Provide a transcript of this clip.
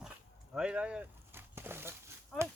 Hayır hayır. Ay.